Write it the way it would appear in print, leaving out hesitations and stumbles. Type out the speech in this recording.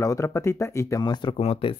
La otra patita y te muestro cómo te